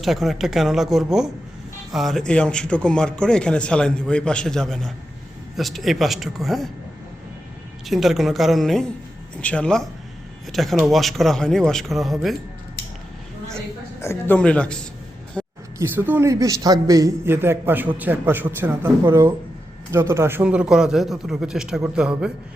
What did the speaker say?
এখন একটা ক্যানোলা করব, আর এই অংশটুকু মার্ক করে এখানে স্যালাইন দিব, এই পাশে যাবে না, জাস্ট এই পাশটুকু। হ্যাঁ, চিন্তার কোনো কারণ নেই ইনশাআল্লাহ। এটা এখনও ওয়াশ করা হয়নি, ওয়াশ করা হবে, একদম রিল্যাক্স। কিছু তো 19-20 থাকবেই, যেহেতু এক পাশ হচ্ছে এক পাশ হচ্ছে না, তারপরেও যতটা সুন্দর করা যায় ততটুকু চেষ্টা করতে হবে।